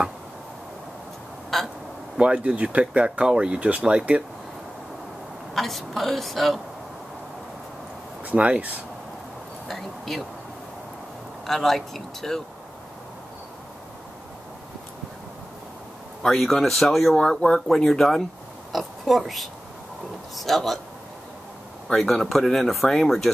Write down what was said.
Huh? Why did you pick that color? You just like it? I suppose so. It's nice. Thank you. I like you too. Are you going to sell your artwork when you're done? Of course. I'm going to sell it. Are you going to put it in a frame or just